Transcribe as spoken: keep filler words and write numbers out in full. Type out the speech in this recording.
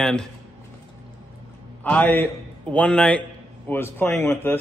And I, one night, was playing with this.